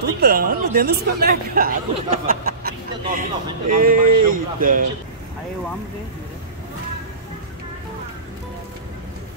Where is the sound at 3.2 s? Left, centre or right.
Right.